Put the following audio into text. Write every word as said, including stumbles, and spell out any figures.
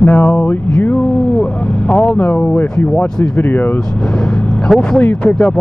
Now, you all know, if you watch these videos, hopefully you picked up